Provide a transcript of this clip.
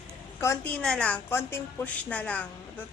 Konti na lang, konting push na lang.